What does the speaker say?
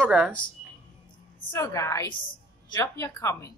So guys, drop your comment.